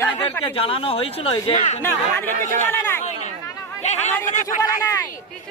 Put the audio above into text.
আপনাদেরকে জানানো হয়েছিল এই যে? না, আমাদেরকে কিছু বলে নাই, আমাদের কিছু বলে নাই।